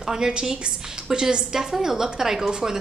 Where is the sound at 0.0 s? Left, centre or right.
Centre.